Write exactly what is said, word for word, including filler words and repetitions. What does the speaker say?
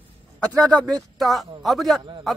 अतरा बेता अब।